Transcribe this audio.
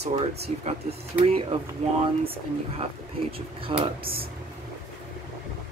Swords, you've got the Three of Wands, and you have the Page of Cups.